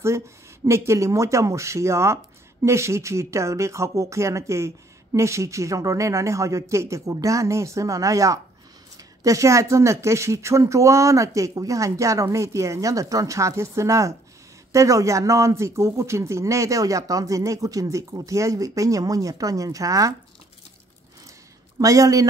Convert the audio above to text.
Xứ nè chỉ li mua cho một xíu nè sĩ chỉ trở đi khó cuộc kia nó chỉ nè sĩ chỉ trong đó nè nó nè họ cho chị thì cũng đa nè xứ nó nó vậy.แต่是还真的给是春装那这个也还加到那点，让他装茶的是呢。แต่เราอย่านอนสิกูกูชินสิเน่แต่เราอย่าตอนสิเน่กูชินสิกูเทียไปเหยียบมัวเหยียบตอนเย็นช้า มายอลี。